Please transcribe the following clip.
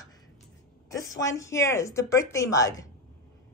This one here is the birthday mug.